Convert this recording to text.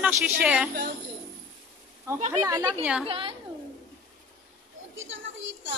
Nagsishare. Oh, hala, alam niya. Doon kita nakita.